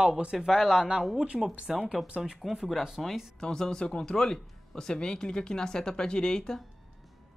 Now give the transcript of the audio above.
Você vai lá na última opção, que é a opção de configurações. Então, usando o seu controle, você vem e clica aqui na seta para a direita.